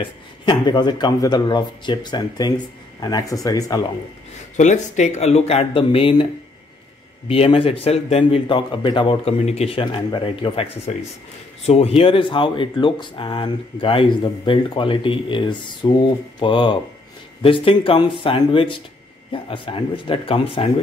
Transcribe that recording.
Yeah, because it comes with a lot of chips and things and accessories along with. So let's take a look at the main BMS itself, then we'll talk a bit about communication and variety of accessories. So here is how it looks, and guys, the build quality is superb. This thing comes sandwiched. Yeah, a sandwich that comes sandwiched.